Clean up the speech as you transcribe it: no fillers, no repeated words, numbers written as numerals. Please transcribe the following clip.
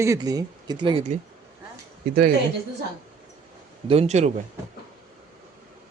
घेतली? कितला घेतली? कितला घेतली? तू सांग. 200 रुपये.